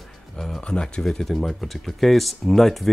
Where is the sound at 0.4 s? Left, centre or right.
Centre.